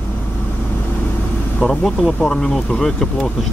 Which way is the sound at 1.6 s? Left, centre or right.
Centre.